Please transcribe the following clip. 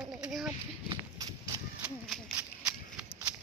เลยนะครับ